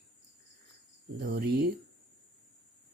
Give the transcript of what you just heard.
ধরি।